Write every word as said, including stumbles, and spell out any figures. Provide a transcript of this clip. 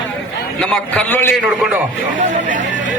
ನಮ್ಮ ಕಲ್ಲೊಳ್ಳಿ ನೋಡ್ಕೊಂಡು.